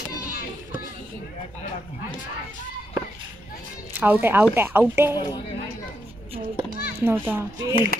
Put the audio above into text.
Out आहे, out आहे, out आहे. नव्हता.